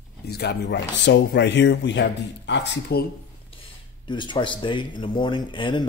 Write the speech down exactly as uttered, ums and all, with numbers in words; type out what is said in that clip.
These got me right. So right here we have the Oxy Puller. Do this twice a day, in the morning and in the